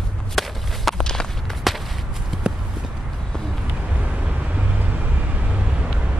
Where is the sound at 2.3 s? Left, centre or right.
Centre.